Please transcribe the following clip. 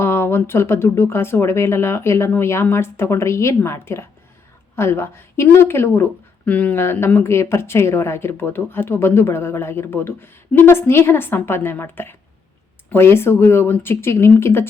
ಒಂದು ಸ್ವಲ್ಪ ದುಡ್ಡು ಕಾಸು ಒಡವೆ ಎಲ್ಲನೂ ಯಾಮಾರಿಸಿ ತೊಗೊಂಡ್ರೆ ಏನು ಮಾಡ್ತೀರಾ ಅಲ್ವಾ? ಇನ್ನೂ ಕೆಲವರು ನಮಗೆ ಪರಿಚಯ ಇರೋರಾಗಿರ್ಬೋದು ಅಥವಾ ಬಂಧು ಬಳಗಗಳಾಗಿರ್ಬೋದು, ನಿಮ್ಮ ಸ್ನೇಹನ ಸಂಪಾದನೆ ಮಾಡ್ತಾರೆ. ವಯಸ್ಸು ಒಂದು ಚಿಕ್ಕ ಚಿಕ್ಕ ನಿಮ್ಗಿಂತ.